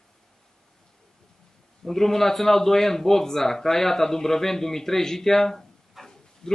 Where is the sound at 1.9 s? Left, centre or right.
Centre.